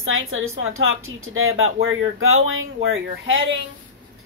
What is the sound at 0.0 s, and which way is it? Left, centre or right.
Speech, right.